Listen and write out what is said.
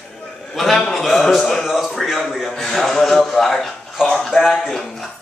What happened on the first night? That was pretty ugly. I mean, I went up, I cocked back, and